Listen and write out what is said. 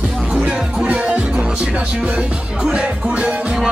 Kule, kule, look how she dash away. Kule, kule, me.